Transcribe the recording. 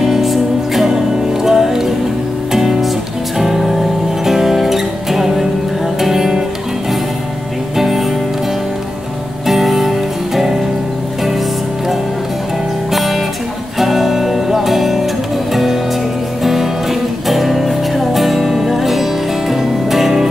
สู้เขาไม่ไหว สุดท้าย ก็พ่ายแพ้ อยู่ดี ทศกัณฐ์ ที่พาพระรามทุกที กี่ปีแค่ไหนก็ไม่